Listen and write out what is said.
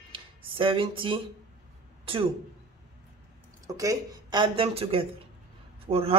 72. Okay, add them together.